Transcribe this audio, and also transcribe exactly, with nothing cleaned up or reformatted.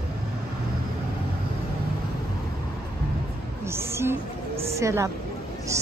Ici, c'est la